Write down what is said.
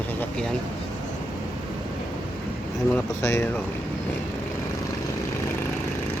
Sasakyan. Ay, mga pasahero.